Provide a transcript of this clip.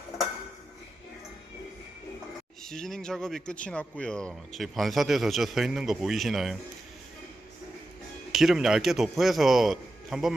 시즈닝 작업이 끝이 났고요. 저기 반사돼서 저 서 있는 거 보이시나요? 기름 얇게 도포해서 한 번만.